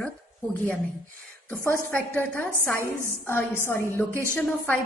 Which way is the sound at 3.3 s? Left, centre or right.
Left.